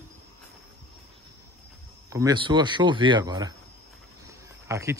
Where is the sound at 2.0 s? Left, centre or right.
Centre.